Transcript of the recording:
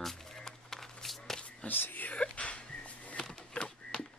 Let's see here.